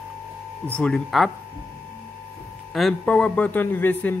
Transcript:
Volume up and power button the same.